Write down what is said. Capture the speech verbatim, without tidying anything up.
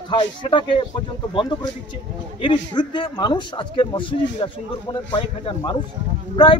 খায় সেটাকে পর্যন্ত বন্ধ করে দিচ্ছে। এর বিরুদ্ধে মানুষ আজকের মৎস্যজীবীরা, সুন্দরবনের কয়েক হাজার মানুষ প্রায়।